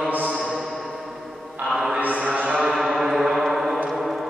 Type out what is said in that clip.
Aby wyznaczały pory roku.